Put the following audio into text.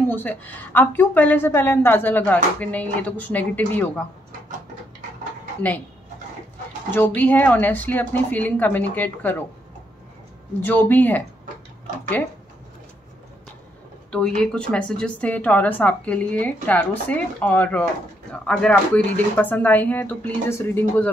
मुंह से आप क्यों पहले से पहले अंदाज़ा लगा रहे हो कि नहीं ये तो कुछ नेगेटिव ही होगा। नहीं, जो भी है ऑनेस्टली अपनी फीलिंग कम्युनिकेट करो, जो भी है। ओके, तो ये कुछ मैसेजेस थे टॉरस आपके लिए टैरो से, और अगर आपको ये रीडिंग पसंद आई है तो प्लीज़ इस रीडिंग को